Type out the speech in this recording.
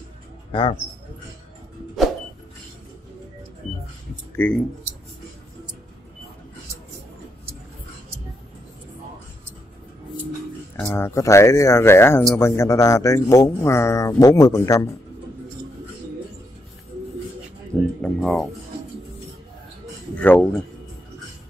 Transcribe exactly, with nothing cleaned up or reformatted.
Không? Kiến. À, có thể rẻ hơn bên Canada tới bốn bốn mươi phần trăm. Đồng hồ, rượu nè.